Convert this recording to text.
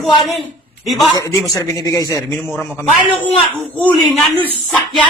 Kuhanin. Di ba? Hindi mo, sir, binibigay, sir. Minumura mo kami. Paano ko nga kukunin? Ano sasakyan?